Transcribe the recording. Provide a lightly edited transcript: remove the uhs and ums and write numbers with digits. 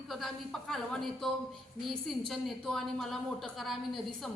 करता मी कालवा नेतो, मी सिंचन नेतो आणि मला मोठं करा, मी नदी.